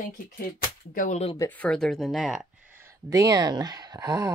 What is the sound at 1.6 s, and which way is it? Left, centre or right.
Speech, centre.